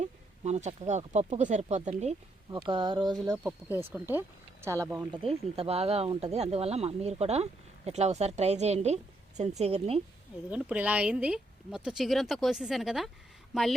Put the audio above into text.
మనం చక్కగా ఒక పప్పుకు సరిపోద్దండి. ఒక రోజులో పప్పుకు వేసుకుంటే చాలా బాగుంటుంది, ఇంత బాగా ఉంటుంది. అందువల్ల మీరు కూడా ఇట్లా ఒకసారి ట్రై చేయండి చింత చిగురిని. ఎందుకంటే ఇప్పుడు ఇలా అయింది, మొత్తం చిగురంతా కోసేసాను కదా. మళ్ళీ.